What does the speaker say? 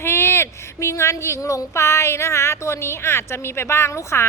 ศ มีงานหญิงหลงไปนะคะ ตัวนี้อาจจะมีไปบ้างลูกค้า